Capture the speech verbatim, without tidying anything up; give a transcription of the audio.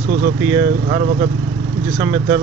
महसूस होती है, हर वक्त जिस्म में दर्द।